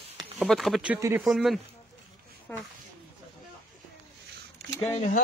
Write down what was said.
قبط قبط شو التليفون من كاين.